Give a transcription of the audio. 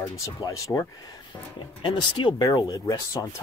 Garden supply store. And the steel barrel lid rests on top.